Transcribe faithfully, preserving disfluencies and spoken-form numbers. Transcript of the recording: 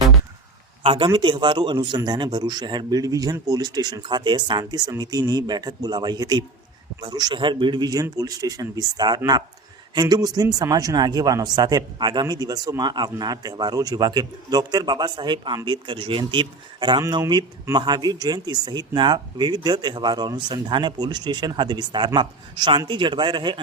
આગામી તહેવારો અનુસંધાને ભરૂચ શહેર B division police station ખાતે શાંતિ સમિતિની બેઠક બોલાવાઈ હતી. ભરૂચ શહેર B division police station વિસ્તારના હિન્દુ મુસ્લિમ સમાજના આગેવાનો સાથે આગામી દિવસોમાં આવનાર તહેવારો જેવા કે ડોક્ટર બાબા સાહેબ આંબેડકર જયંતિ, રામનવમી, મહાવીર જયંતિ સહિતના વિવિધ તહેવારો અનુસંધાને પોલીસ સ્ટેશન હદ વિસ્તારમાં શાંતિ જળવાઈ રહે.